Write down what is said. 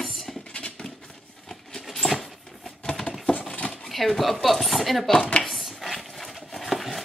Okay, we've got a box in a box.